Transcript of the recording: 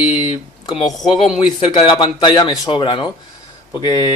Y como juego muy cerca de la pantalla me sobra, ¿no? Porque